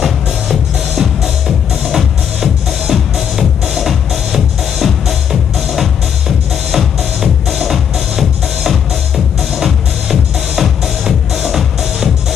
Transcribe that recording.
(no speech)